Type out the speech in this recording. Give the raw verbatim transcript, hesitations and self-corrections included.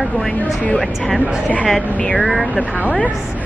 We're going to attempt to head near the palace.